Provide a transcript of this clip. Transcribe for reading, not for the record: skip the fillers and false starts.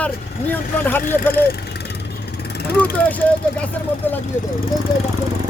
নিয়ন্ত্রণ হারিয়ে ফেলে দ্রুত এসে এই যে গাছের মধ্যে লাগিয়ে দেয়, এই যে গাছের মধ্যে।